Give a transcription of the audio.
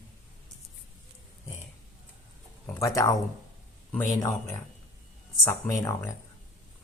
นี่ ผมก็จะเอา main ออกแล้ว สับ main ออกแล้ว